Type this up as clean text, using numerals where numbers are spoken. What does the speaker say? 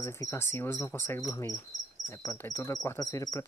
Ele fica ansioso, não consegue dormir. Pronto, aí toda quarta-feira.